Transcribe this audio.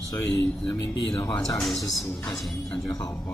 所以人民币的话，价格是15块钱，感觉好划。